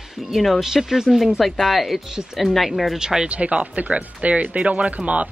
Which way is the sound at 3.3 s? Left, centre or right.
Right.